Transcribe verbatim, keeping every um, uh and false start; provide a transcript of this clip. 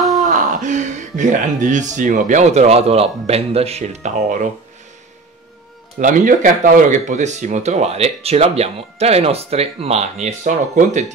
Grandissimo, abbiamo trovato la benda scelta oro. La miglior carta oro che potessimo trovare ce l'abbiamo tra le nostre mani e sono contentissimo.